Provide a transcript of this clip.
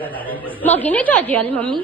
મગીને તો આજે આલી મમ્મી.